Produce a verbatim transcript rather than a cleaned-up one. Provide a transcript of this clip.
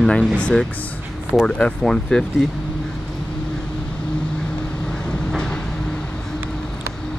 ninety-six Ford F one fifty.